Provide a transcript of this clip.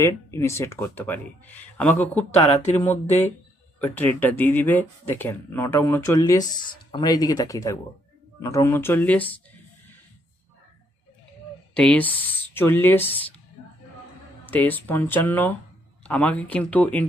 Trade initiate করতে পারি। আমাকে খুব তাড়াতাড়ির মধ্যে ওই ট্রেডটা দিয়ে দিবে। দেখেন 9:39, আমরা এইদিকে তাকিয়ে থাকবো। 9:39, 23:40, 23:55, আমাকে কিন্তু।